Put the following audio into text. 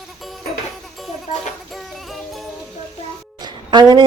അങ്ങനെ.